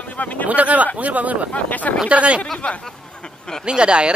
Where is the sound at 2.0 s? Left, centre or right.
Right.